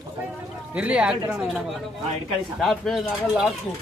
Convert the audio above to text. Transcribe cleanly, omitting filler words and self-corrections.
ಇರ್ಲಿ, ಹಾಕ್ರಣ, ಏನಾಗಲ್ಲ. ಹಾಂ, ಇಟ್ಕೊಳ್ಳಿ ಸರ್. ಚಾಪೆ ಏನಾಗಲ್ಲ, ಹಾಕು.